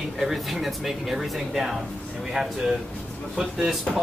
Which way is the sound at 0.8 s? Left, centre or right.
Centre.